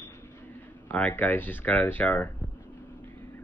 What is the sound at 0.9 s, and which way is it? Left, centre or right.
Speech, centre.